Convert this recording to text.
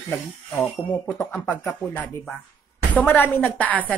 Pumuputok ang pagkapula, di ba? So maraming nagtaasan.